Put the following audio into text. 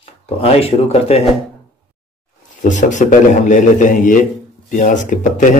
तो आइए शुरू करते हैं। तो सबसे पहले हम ले लेते हैं ये प्याज के पत्ते हैं।